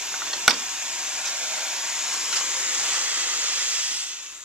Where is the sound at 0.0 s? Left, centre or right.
Centre.